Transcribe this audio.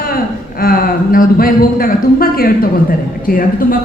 ನಾವು ದುಬೈ ಹೋಗಿದಾಗ ತುಂಬ care ತೊಗೊತಾರೆ. Actually ಅದು ತುಂಬ.